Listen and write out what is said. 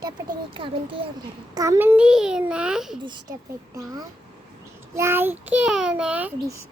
ഇഷ്ടപ്പെട്ടെങ്കിൽ കമൻറ്റ് ചെയ്യാൻ പറ. കമൻറ്റ് ചെയ്യണേ. ഇത് ഇഷ്ടപ്പെട്ട ലൈക്ക് ചെയ്യണേ. ഇത്.